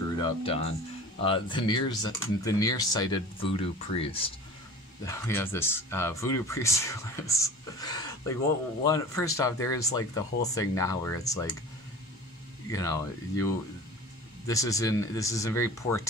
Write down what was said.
Screwed up, Don. The nearsighted voodoo priest. We have this voodoo priest who is like, well, one. First off, there is like the whole thing now where it's like, you know, this is in very poor